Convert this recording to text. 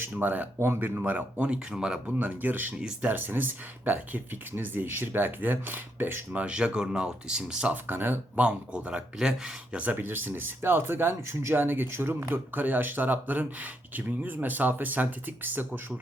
Numara, 11 numara, 12 numara bunların yarışını izlerseniz belki fikriniz değişir. Belki de 5 numara Juggernaut isimli safkanı banko olarak bile yazabilirsiniz. Ve altıgen 3. ayağına geçiyorum. 4 yukarı yaşlı Arapların 2100 mesafe sentetik pistte koşulacak.